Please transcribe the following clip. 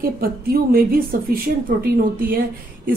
के पत्तियों में भी सफिशिएंट प्रोटीन होती है।